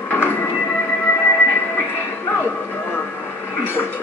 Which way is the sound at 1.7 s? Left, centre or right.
Left.